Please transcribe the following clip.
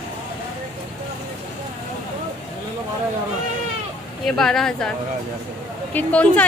ये 12,000। कि कौन सा?